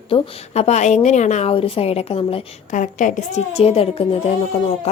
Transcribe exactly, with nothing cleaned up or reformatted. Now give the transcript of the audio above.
അപ്പോൾ എങ്ങനെയാണ് ആ ഒരു സൈഡൊക്കെ നമ്മൾ കറക്റ്റായിട്ട് സ്റ്റിച്ച് ചെയ്തെടുക്കുന്നത് എന്നൊക്കെ നോക്കാം.